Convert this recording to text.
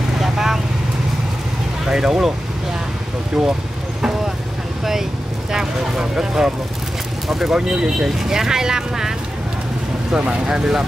Chà bông. Đầy đủ luôn. Dạ. Đồ chua. Đồ chua, hành phi, xong. Rất thơm luôn. Hộp này bao nhiêu vậy chị? Dạ 25 hả anh? Xôi mặn 25.